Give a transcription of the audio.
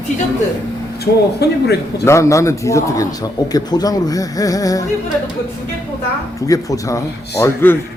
디저트. 저 허니브레드 포장. 나는 디저트 괜찮아. 오케이, 포장으로 해. 허니브레드 그거 2개 포장. 두 개 포장. 아이고.